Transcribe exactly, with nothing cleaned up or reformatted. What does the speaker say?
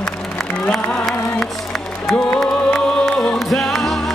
Lights go down.